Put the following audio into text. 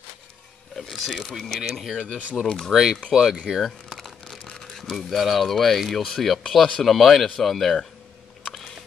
Let me see if we can get in here. This little gray plug here. Move that out of the way. You'll see a plus and a minus on there.